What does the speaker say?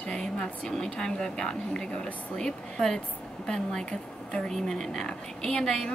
Today, and that's the only times I've gotten him to go to sleep, but it's been like a 30-minute nap. And I even